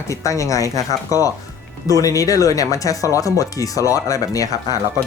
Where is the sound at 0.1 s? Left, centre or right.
Left.